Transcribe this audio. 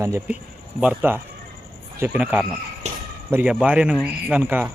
అని చెప్పి భర్త చెప్పిన కారణం. మరి ఇక భార్యను కనుక.